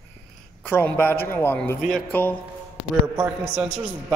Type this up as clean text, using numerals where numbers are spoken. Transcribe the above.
Chrome badging along the vehicle, rear parking sensors with